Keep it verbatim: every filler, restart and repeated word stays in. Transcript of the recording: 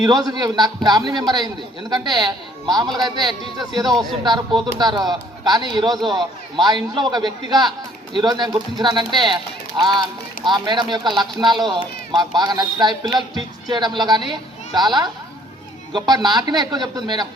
ఈ రోజుకి నాకు ఫ్యామిలీ మెంబర్ అయింది. ఎందుకంటే మామూలుగా అయితే టీచర్స్ ఏదో వస్తుంటారు, పోతుంటారు. కానీ ఈరోజు మా ఇంట్లో ఒక వ్యక్తిగా ఈరోజు నేను గుర్తించినానంటే ఆ ఆ మేడం యొక్క లక్షణాలు మాకు బాగా నచ్చినాయి. పిల్లలు టీచ్ చేయడంలో కానీ చాలా గొప్ప, నాకనే ఎక్కువ చెప్తుంది మేడం.